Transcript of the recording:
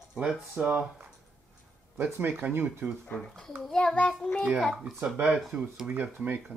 Let's make a new tooth for it. Yeah, let's make Yeah, it's a bad tooth, so we have to make a